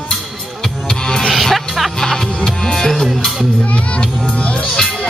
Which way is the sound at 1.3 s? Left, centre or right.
Centre.